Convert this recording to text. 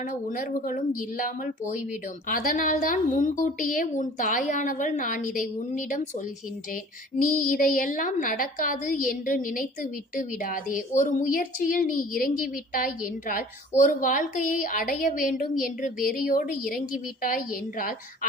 உணர்வுகளும் இல்லாமல் போய்விடும். அதனால்தான் முன்கூட்டியே உன் தாயானவள் நான் இதை உன்னிடம் சொல்கின்றேன். நீ இதையெல்லாம் நடக்காது என்று நினைத்து விட்டு விடாதே. ஒரு முயற்சியில் நீ இறங்கிவிட்டாய் என்றால், ஒரு வாழ்க்கையை அடைய வேண்டும் என்று வெறியோடு இறங்கிவிட்டாய் என்றால்,